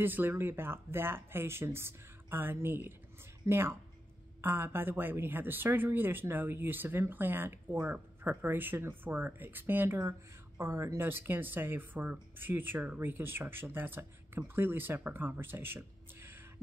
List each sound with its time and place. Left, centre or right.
0.0 s speech: right